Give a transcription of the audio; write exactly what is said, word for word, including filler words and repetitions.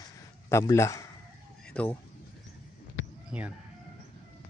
Tabla. Ito. Yan.